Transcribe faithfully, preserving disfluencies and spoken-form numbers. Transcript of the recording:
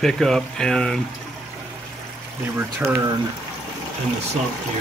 Pickup and the return in the sump here.